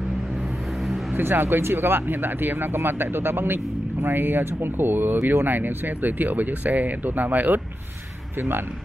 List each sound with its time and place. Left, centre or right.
1.1 s speech: right
8.4 s speech: right